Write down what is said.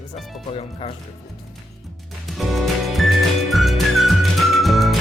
Zaspokoją każdy głód.